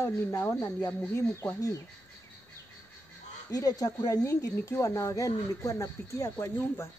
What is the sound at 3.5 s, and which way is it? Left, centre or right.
Speech, left.